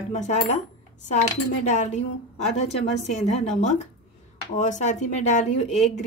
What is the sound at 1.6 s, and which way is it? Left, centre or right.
Speech, left.